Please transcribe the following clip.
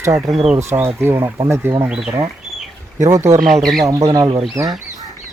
ஸ்டார்டருங்கிற ஒரு தீவனம், பண்ணை தீவனம் கொடுக்குறோம். 21 நாள்லேருந்து 50 நாள் வரைக்கும்.